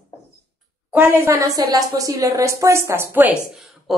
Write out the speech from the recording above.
¿Cuáles van a ser las posibles respuestas? Pues o